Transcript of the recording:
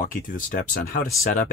Walk you through the steps on how to set up